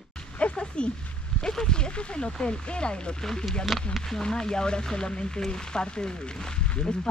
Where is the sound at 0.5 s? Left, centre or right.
Left.